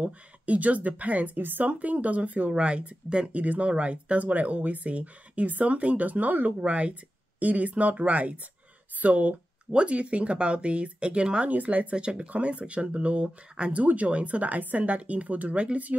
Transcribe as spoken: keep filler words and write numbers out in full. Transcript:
It just depends. If something doesn't feel right, then it is not right. That's what I always say. If something does not look right, it is not right. So what do you think about this? Again, my newsletter, check the comment section below and do join so that I send that info directly to you.